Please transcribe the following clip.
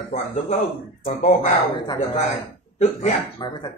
Toàn giống các ông, toàn to cao, đẹp trai, tự khen.